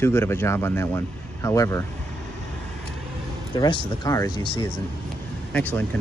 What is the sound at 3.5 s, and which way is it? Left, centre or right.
Speech, centre.